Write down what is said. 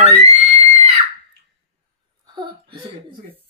It's okay, it's okay.